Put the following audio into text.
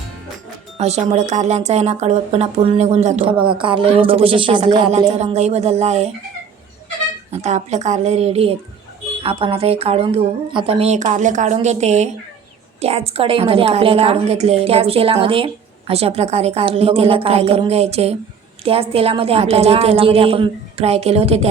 अशामुळे कारल्यांचा आहे ना कडवटपणा पूर्ण निघून जातो. बघा, कारले बघू शकता, शिजले, कारल्यांचा रंगही बदलला आहे. आता आपले कारले रेडी आहेत. आपण आता हे काढून घेऊ. आता मी हे कारले काढून घेते. त्याच कढईमध्ये आपल्याला काढून घेतले. त्याच तेलामध्ये अशा प्रकारे कारले तेलात फ्राय करून घ्यायचे. त्याच तेलामध्ये आपल्याला तेलामध्ये आपण फ्राय केले होते.